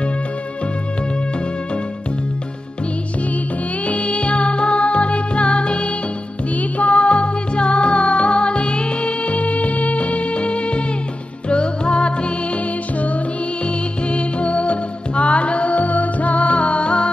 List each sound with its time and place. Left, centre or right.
3.8 s music: left
6.5 s music: left
12.5 s music: left
13.7 s music: left